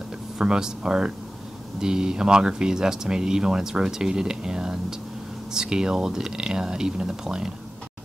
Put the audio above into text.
For most part, the homography is estimated even when it's rotated and scaled even in the plane.